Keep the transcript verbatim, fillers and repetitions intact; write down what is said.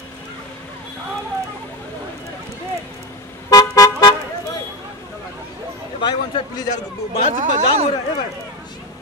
भाई one side please यार, बाहर से जाम हो रहा है भाई।